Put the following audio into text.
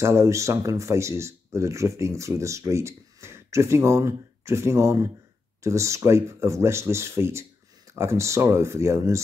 Sallow, sunken faces that are drifting through the street, drifting on, drifting on to the scrape of restless feet. I can sorrow for the owners.